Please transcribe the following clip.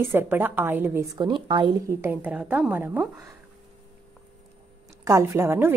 సరిపడా ఆయిల్ వేసుకొని oil heat అయిన తర్వాత మనము కాలీఫ్లవర్ను.